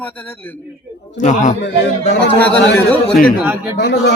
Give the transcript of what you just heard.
ఆహా. పచ్చ మేత లేదు.